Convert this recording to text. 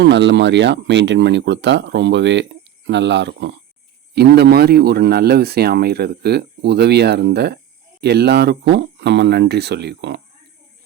நல்ல மாதிரியாக மெயின்டைன் பண்ணி கொடுத்தா ரொம்பவே நல்லாயிருக்கும். இந்த மாதிரி ஒரு நல்ல விஷயம் அமைகிறதுக்கு உதவியாக இருந்த எல்லாருக்கும் நம்ம நன்றி சொல்லிக்குவோம்.